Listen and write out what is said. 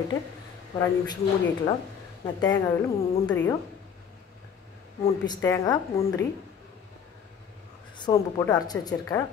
ஒரு 5 நிமிஷம் மூடி வைக்கலாம். நான் தேங்காயில் முந்திரியும் 3 பீஸ் தேங்காய், முந்திரி, சோம்பு போட்டு அரைச்சி வச்சுருக்கேன்.